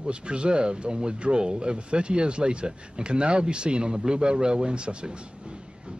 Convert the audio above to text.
Was preserved on withdrawal over 30 years later and can now be seen on the Bluebell Railway in Sussex.